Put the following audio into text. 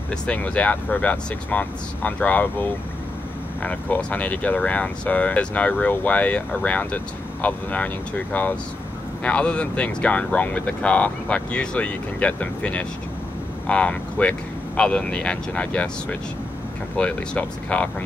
This thing was out for about 6 months, undriveable, and of course I need to get around, so there's no real way around it other than owning two cars. Now, other than things going wrong with the car, like usually you can get them finished quick, other than the engine, I guess, which completely stops the car from